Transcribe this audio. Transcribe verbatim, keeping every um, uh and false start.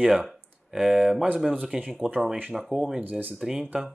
É mais ou menos o que a gente encontra normalmente na Coleman, duzentos e trinta.